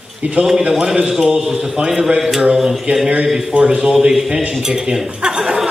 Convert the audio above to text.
He told me that one of his goals was to find the right girl and to get married before his old age pension kicked in.